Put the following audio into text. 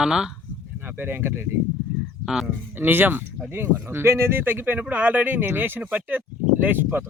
అన్నా? నా పేరు వెంకటరెడ్డి. నిజం. అది నొప్పి అనేది తగ్గిపోయినప్పుడు ఆల్రెడీ నేను వేసిన పట్టే లేచిపోతుంది.